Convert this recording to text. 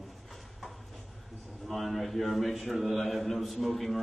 This is mine right here. I make sure that I have no smoking.